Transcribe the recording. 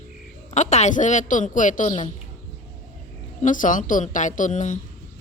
เอาตายเสยไว้ต้นกล้วยต้นนั้น มันสองต้นตายต้นหนึ่ง